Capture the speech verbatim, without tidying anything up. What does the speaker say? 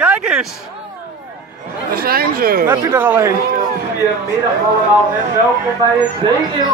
Kijk eens! Daar zijn ze! Heb je er al een? Goedemiddag allemaal en welkom bij het D.